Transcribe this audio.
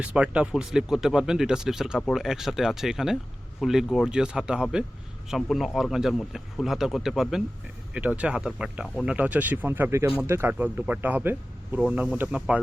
পার্টটা full sleeve করতে পারবেন, দুইটা স্লিভসের কাপড় একসাথে আছে এখানে। ফুললি গর্জিয়াস হাতা হবে, সম্পূর্ণ অর্গানজার মধ্যে ফুল হাতা করতে পারবেন। এটা হচ্ছে হাতার পার্টটা। ওড়নাটা হচ্ছে শিফন ফ্যাব্রিকের মধ্যে কাটওয়ার্ক দুপাট্টা হবে। পুরো ওড়নার মধ্যে আপনার পার্ল।